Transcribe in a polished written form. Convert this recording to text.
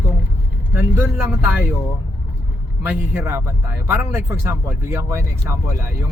Kung nandun lang tayo, mahihirapan tayo. Parang like for example, bigyan ko ng example yung